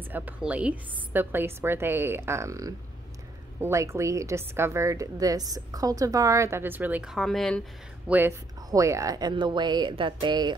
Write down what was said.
A place, the place where they likely discovered this cultivar that is really common with Hoya and the way that they